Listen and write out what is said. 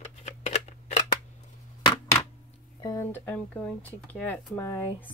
And I'm going to get my